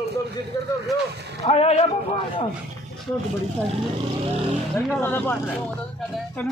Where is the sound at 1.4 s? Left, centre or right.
Left.